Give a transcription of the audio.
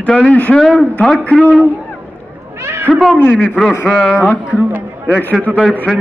Witalisie? Tak, królu. Przypomnij mi proszę. Tak, królu. Jak się tutaj.